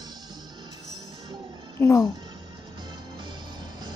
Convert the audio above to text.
No.